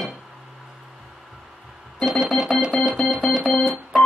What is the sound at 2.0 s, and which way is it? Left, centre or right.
Organ, centre.